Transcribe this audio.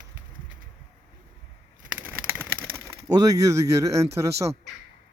O da girdi geri. Enteresan.